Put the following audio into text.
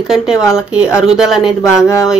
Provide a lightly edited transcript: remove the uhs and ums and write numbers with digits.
ఎందుకంటే వాళ్ళకి అరుగుదల అనేది బాగా